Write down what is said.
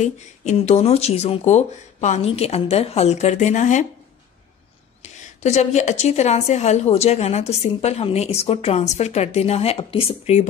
इन दोनों चीज़ों को पानी के अंदर हल कर देना है। तो जब ये अच्छी तरह से हल हो जाएगा ना, तो सिंपल हमने इसको ट्रांसफ़र कर देना है अपनी स्प्रे।